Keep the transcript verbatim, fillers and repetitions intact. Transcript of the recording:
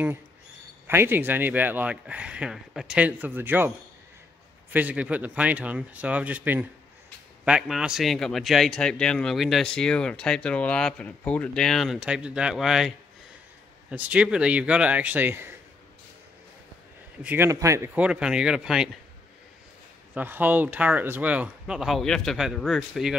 Painting's only about like, you know, a tenth of the job, physically putting the paint on. So I've just been backmasking and got my J tape down on my window seal, and I've taped it all up and I pulled it down and taped it that way. And stupidly, you've got to actually, if you're going to paint the quarter panel, you've got to paint the whole turret as well. Not the whole, you have to paint the roof, but you've got